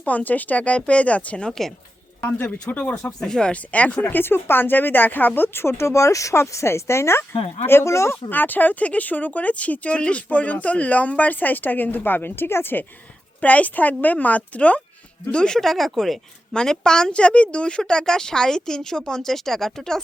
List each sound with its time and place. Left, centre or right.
0.0 s speech: left
1.5 s speech: centre
2.9 s speech: centre
3.5 s speech: left
4.1 s speech: left
6.7 s speech: left
8.3 s speech: left
13.4 s speech: left
15.3 s speech: centre
15.6 s speech: centre
16.6 s speech: centre